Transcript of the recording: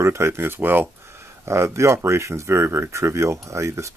Prototyping as well. The operation is very, very trivial. You just